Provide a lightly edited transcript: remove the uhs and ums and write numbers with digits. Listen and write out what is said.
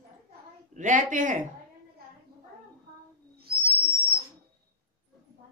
रहते हैं।